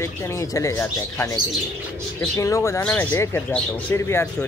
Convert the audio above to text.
देखते नहीं, चले जाते हैं खाने के लिए। जबकि इन लोगों को दाना मैं दे कर जाता हूँ, फिर भी यार चोरी।